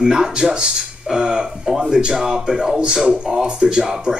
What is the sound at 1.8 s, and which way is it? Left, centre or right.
Speech, right.